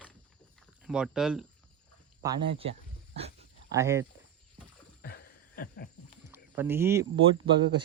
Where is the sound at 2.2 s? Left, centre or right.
Centre.